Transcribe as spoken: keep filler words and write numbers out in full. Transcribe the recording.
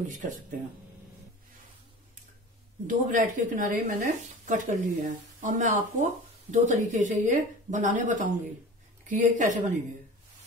कर सकते हैं। दो ब्रेड के किनारे मैंने कट कर लिए हैं। अब मैं आपको दो तरीके से ये बनाने बताऊंगी कि ये कैसे बनेंगे।